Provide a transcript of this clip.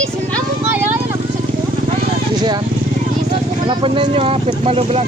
Amo kaya, kaya lang. Sisi yan. Hanapin ninyo ha, Petmalu Vlog.